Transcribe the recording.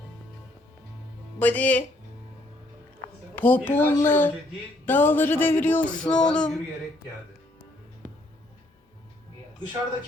Buddy. Poponla dağları deviriyorsun oğlum. Yürüyerek geldi. Dışarıdaki